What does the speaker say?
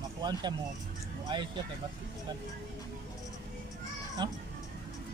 Makuan siya mo ay siya kay ba't. Ha?